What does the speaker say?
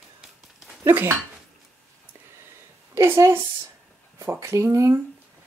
Look here. This is for cleaning.